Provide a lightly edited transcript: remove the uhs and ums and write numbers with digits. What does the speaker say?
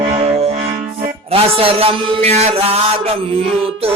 రసరమ్య రాగంతో.